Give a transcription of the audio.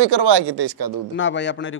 भी करवाया किते इसका दूध? ना भाई, अपने।